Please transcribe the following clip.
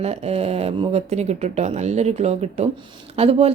മുഖത്തിന് കിട്ടും കേട്ടോ, നല്ലൊരു ഗ്ലോ കിട്ടും. അതുപോലെ.